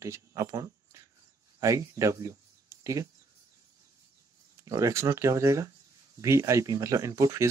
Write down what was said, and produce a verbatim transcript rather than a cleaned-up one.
Upon I W, ठीक है। और एक्स not क्या हो जाएगा, V I P, मतलब इनपुट फेज।